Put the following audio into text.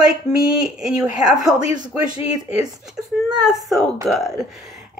Like me and you have all these squishies, it's just not so good.